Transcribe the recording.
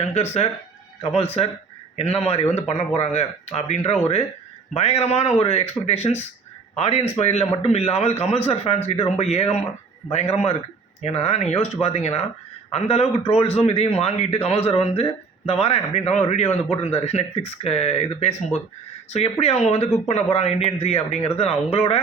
Shankar sir, Kamal sir என்ன மாதிரி வந்து பண்ண போகிறாங்க அப்படின்ற ஒரு பயங்கரமான ஒரு எக்ஸ்பெக்டேஷன்ஸ் ஆடியன்ஸ் பைடில் மட்டும் இல்லாமல் கமல் சார் ஃபேன்ஸ் கிட்ட ரொம்ப ஏகமாக பயங்கரமாக இருக்குது. ஏன்னா நீங்கள் யோசிச்சு பார்த்தீங்கன்னா அந்த அளவுக்கு ட்ரோல்ஸும் இதையும் வாங்கிட்டு கமல் சார் வந்து இந்த வரேன் அப்படின்ற மாதிரி ஒரு வீடியோ வந்து போட்டிருந்தார் நெட்ஃப்ளிக்ஸ்க்கு இது பேசும்போது. ஸோ எப்படி அவங்க வந்து குக் பண்ண போகிறாங்க இந்தியன் 3 அப்படிங்கிறது நான் உங்களோட.